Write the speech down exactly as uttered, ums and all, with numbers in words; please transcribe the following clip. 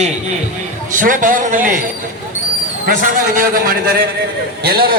ಶಿವಭವನದಲ್ಲಿ ಪ್ರಸಾದ ವಿನಿಯೋಗ ಮಾಡಿದ್ದಾರೆ ಎಲ್ಲರೂ.